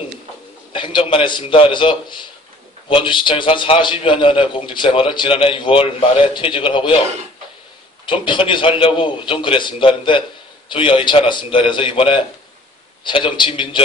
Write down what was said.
행정만 했습니다. 그래서 원주시청에서 한 40여 년의 공직생활을 지난해 6월 말에 퇴직을 하고요. 좀 편히 살려고 좀 그랬습니다. 그런데 좀 여의치 않았습니다. 그래서 이번에 새정치민주.